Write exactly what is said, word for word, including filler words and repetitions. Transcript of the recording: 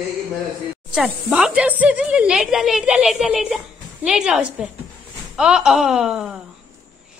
चल भाग जा उससे, लेट जा लेट जा लेट जा लेट जा लेट जाओ इस पे। ओ ओ।